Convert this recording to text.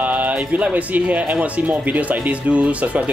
If you like what you see here and want to see more videos like this, do subscribe to